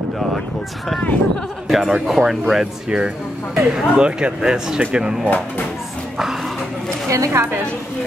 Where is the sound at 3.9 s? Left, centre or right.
Centre.